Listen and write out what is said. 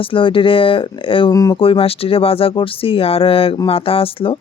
আসলো ওইটিরে কই মাছটিরে ভাজা করছি, আর মাথা আসলো।